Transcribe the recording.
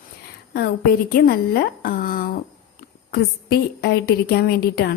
ഉപ്പേരിക്ക് നല്ല ക്രിസ്പി ആയിട്ടിരിക്കാൻ വേണ്ടിയിട്ടാണ്.